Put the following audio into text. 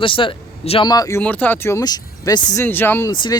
Arkadaşlar cama yumurta atıyormuş ve sizin cam sile.